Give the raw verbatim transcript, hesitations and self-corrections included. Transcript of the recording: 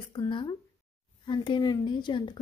వేసుకుందాం. అంతేనండి, జంతికలు.